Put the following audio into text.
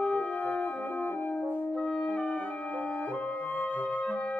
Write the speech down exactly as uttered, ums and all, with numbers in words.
(no speech)